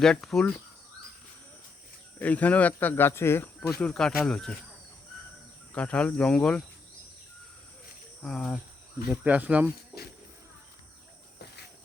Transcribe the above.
Gate ফুল। এইখানেও একটা গাছে প্রচুর কাঁঠাল হয়েছে, কাঁঠাল জঙ্গল। আর দেখতে আসলাম।